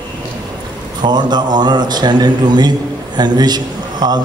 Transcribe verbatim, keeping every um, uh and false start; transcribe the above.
For the honor extended to me and wish all.